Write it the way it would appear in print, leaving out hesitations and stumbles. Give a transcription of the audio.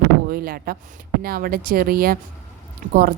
പോയില്ല കേട്ടോ. പിന്നെ അവിടെ ചെറിയ കുറച്ച്.